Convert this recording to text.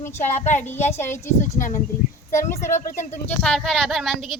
प्राथमिक शाळा पारडी या शाळेची सूचना मंत्री. सर, मी सर्वप्रथम तुमचे फार फार आभार मानते की.